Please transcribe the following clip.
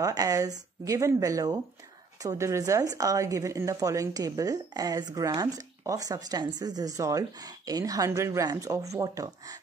As given below. So the results are given in the following table as grams of substances dissolved in 100 grams of water.